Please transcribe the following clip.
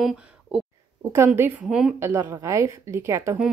وكنضيفهم للرغايف اللي كيعطيهم.